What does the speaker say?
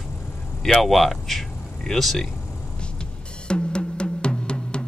Y'all watch. You'll see.